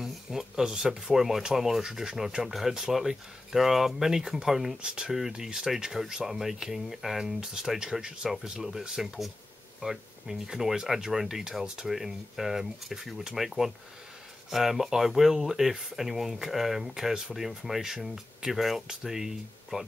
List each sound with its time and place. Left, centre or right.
0.0 s a sound: centre
1.1 s speech: centre
4.8 s speech: centre
5.4 s speech: centre